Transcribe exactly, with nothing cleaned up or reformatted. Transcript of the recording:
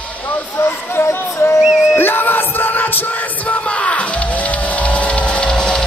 To sú všetci! Ľavá strana, čo je s vama?